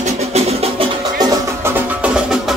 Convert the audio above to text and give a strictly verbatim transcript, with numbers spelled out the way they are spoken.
(no speech)